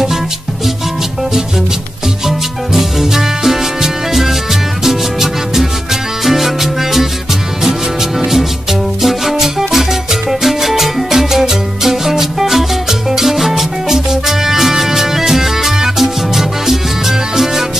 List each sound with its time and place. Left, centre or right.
2.2 s music: centre
8.2 s music: centre